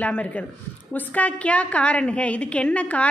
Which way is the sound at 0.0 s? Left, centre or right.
Left.